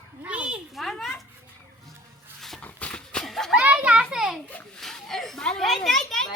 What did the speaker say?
মার মার। এই আছে। এই।